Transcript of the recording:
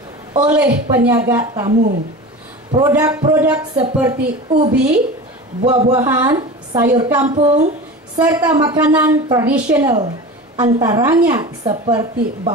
oleh peniaga tamu. Produk-produk seperti ubi, buah-buahan, sayur kampung serta makanan tradisional, antaranya seperti